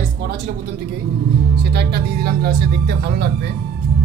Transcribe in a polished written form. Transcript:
করা ছিল প্রথম থেকেই, সেটা একটা দিয়ে দিলাম গ্লাসে, দেখতে ভালো লাগবে।